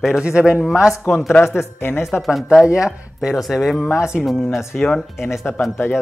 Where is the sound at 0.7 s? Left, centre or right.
Centre.